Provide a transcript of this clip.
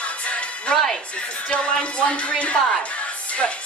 Right. This is still lines 1, 3, and 5. Right.